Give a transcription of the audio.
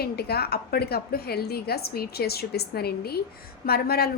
ఇంటిగా అప్పటికప్పుడు హెల్తీగా స్వీట్ చేసి చూపిస్తున్నానండి. మరమరాలు.